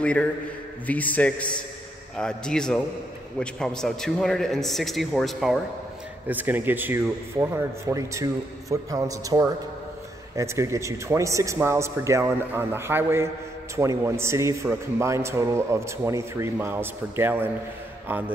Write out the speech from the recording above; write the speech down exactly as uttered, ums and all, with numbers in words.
Liter V six uh, diesel, which pumps out two hundred sixty horsepower. It's gonna get you four hundred forty-two foot-pounds of torque. And it's gonna get you twenty-six miles per gallon on the highway, twenty-one city, for a combined total of twenty-three miles per gallon on the